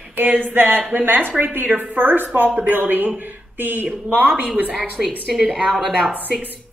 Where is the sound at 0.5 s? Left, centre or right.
Right.